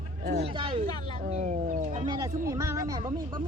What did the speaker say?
เออ ใจ เออ แม่ได้ซุมนี้มาแม่บ่มี